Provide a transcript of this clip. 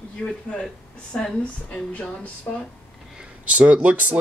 You would put Sense in John's spot. So it looks